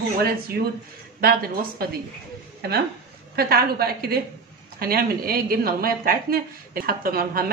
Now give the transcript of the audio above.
ولا زيوت بعد الوصفة دي. تمام. فتعالوا بقى كده هنعمل إيه. جبنا المية بتاعتنا اللي حطينا لها.